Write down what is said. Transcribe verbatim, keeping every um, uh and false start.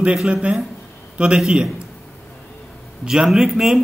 देख लेते हैं। तो देखिए, जेनरिक नेम।